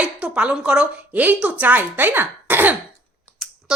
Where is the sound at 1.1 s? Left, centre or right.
Right.